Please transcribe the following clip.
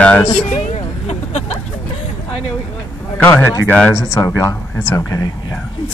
Guys. Go ahead, you guys. It's okay. It's okay. Yeah.